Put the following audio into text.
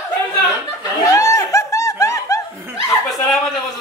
Magpasalamat ako sa